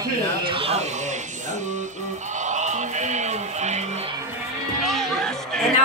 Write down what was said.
And